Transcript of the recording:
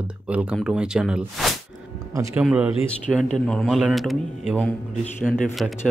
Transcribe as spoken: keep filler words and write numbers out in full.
Welcome to my channel. আজকে আমরা wrist জয়েন্টের নর্মাল অ্যানাটমি এবং রিস্ট জয়েন্টের ফ্র্যাকচার।